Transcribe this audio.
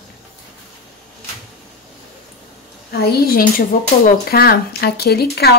Aí, gente, eu vou colocar aquele caldo.